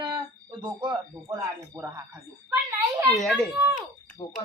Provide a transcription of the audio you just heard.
તો ધોકો ધોકો લાગે પૂરા હાખા જો. પણ નહીં. તું હેડે. ધોકો.